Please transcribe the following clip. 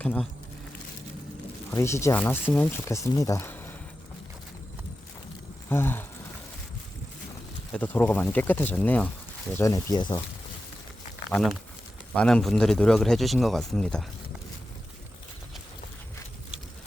하나 버리시지 않았으면 좋겠습니다. 그래도 도로가 많이 깨끗해졌네요. 예전에 비해서 많은 분들이 노력을 해주신 것 같습니다.